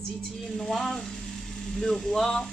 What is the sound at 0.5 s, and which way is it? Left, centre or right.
Speech, centre.